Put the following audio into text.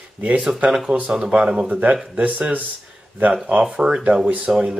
The Ace of Pentacles on the bottom of the deck. This is that offer that we saw in